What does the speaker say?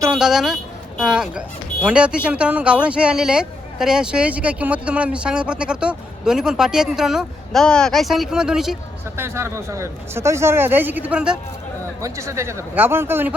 मित्रांनो, दादानं होंड्या जातीच्या मित्रांनो गावरान शेळी आणलेल्या आहेत. तर या शेळीची काय किंमत आहे तुम्हाला मी सांगण्याचा प्रयत्न करतो. दोन्ही पण पाटी आहेत मित्रांनो. दादा, काय सांगली किंमत दोन्हीची? 27,000 भाव सांगायला. 27,000. द्यायची कितीपर्यंत? 25 द्यायच्या. गाभण का दोन्ही पण?